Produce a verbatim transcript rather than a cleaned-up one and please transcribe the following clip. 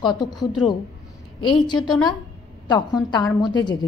কত ক্ষুদ্র, এই চেতনা তখন তার মধ্যে জেগে।